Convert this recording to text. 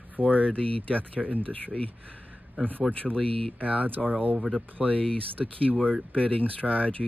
For the deathcare industry. Unfortunately, ads are all over the place. The keyword bidding strategy